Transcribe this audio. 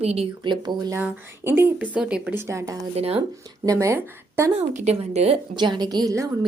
வீடியோக்குள்ளே போகலாம். இந்த எபிசோட் எப்படி ஸ்டார்ட் ஆகுதுன்னா, நம்ம தனாவுக்கிட்ட வந்து ஜானகி எல்லா உண்மை.